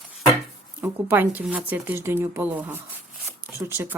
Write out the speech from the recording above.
Окупантів на цей тиждень у Пологах. Що чекає?